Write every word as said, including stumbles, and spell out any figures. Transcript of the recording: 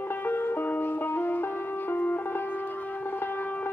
(no speech)